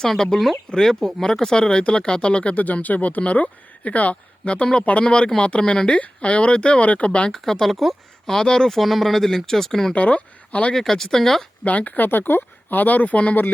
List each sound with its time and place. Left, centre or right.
0.0 s speech: centre; by 7.3 s left
7.3 s speech: centre
7.7 s speech: centre
8.3 s speech: centre
8.7 s speech: centre
9.9 s speech: left
10.8 s speech: centre
11.6 s speech: left
12.0 s speech: left